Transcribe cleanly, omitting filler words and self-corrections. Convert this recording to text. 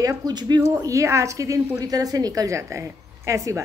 या कुछ भी हो, ये आज के दिन पूरी तरह से निकल जाता है, ऐसी बात।